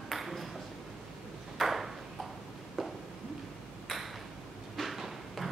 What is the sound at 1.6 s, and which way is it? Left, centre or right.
Ping, centre.